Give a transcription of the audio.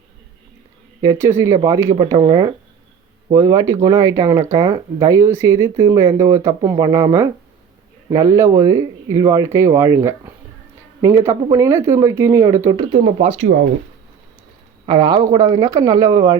ஹெச்ஐவியில் பாதிக்கப்பட்டவங்க ஒரு வாட்டி குணம் ஆகிட்டாங்கனாக்கா தயவு செய்து திரும்ப எந்த ஒரு தப்பும் பண்ணாமல் நல்ல ஒரு இல்வாழ்க்கை வாழுங்க. நீங்கள் தப்பு பண்ணிங்கன்னா திரும்ப கிருமியோட தொற்று திரும்ப பாசிட்டிவ் ஆகும். அது ஆகக்கூடாதுனாக்கா நல்ல ஒரு வாழ்க்கை.